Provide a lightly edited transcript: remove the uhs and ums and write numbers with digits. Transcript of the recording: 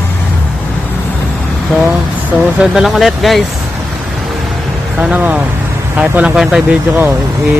So, susunod na lang ulit guys. Sana mo, kahit walang kwenta yung video ko,